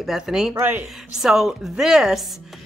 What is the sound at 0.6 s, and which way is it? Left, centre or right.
Speech, right.